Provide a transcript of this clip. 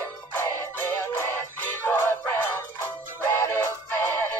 Bad, bad, bad Leroy Brown, the baddest man.